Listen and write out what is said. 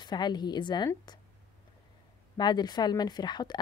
فعل هي isn't، بعد الفعل المنفي رح أحط.